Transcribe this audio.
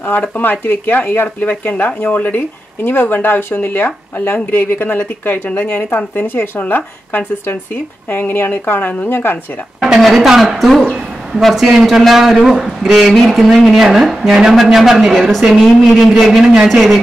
അടപ്പ് മാറ്റി വെക്കുക. ഈ അടപ്പിൽ വെക്കണ്ട, ഇനി ഓൾറെഡി ഇനി വെവേണ്ട ആവശ്യമൊന്നുമില്ല. എല്ലാം ഗ്രേവിയൊക്കെ നല്ല തിക്കായിട്ടുണ്ട്. ഞാൻ തണുത്തതിന് ശേഷമുള്ള കൺസിസ്റ്റൻസി എങ്ങനെയാണ് കാണാമെന്ന് ഞാൻ കാണിച്ചു തരാം. മട്ടൻ കറി തണുത്തു. കുറച്ച് കഴിഞ്ഞിട്ടുള്ള ഒരു ഗ്രേവി ഇരിക്കുന്നത് എങ്ങനെയാണ്, ഞാൻ പറഞ്ഞില്ലേ, ഒരു സെമി മീഡിയം ഗ്രേവിയാണ് ഞാൻ ചെയ്തേക്കുന്നത്.